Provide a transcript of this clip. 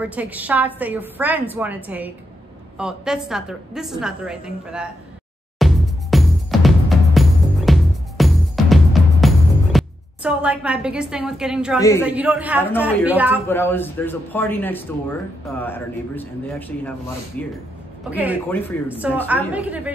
Take shots that your friends want to take. Oh, this is not the right thing for that. So like my biggest thing with getting drunk is that you don't have to be out. But there's a party next door at our neighbors, and they actually have a lot of beer. Okay, recording for your next video. I'm making a video.